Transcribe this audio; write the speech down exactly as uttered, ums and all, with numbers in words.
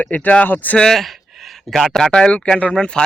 এটা হচ্ছে ঘাটাইল ক্যান্টনমেন্ট।